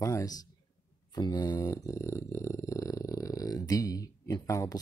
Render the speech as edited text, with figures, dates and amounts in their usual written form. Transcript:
Advice from the infallible.